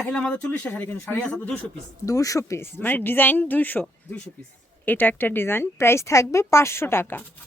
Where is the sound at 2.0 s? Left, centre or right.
Left.